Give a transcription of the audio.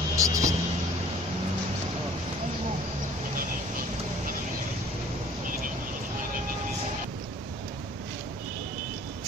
(no speech)